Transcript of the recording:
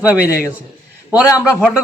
পা বেরিয়ে গেছে। পরে আমরা ফটো।